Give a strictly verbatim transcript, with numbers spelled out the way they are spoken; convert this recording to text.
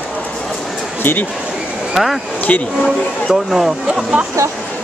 Kitty? Huh? Kitty. Don't know.